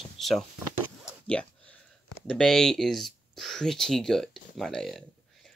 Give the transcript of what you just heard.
So, yeah. The bay is pretty good, might I add.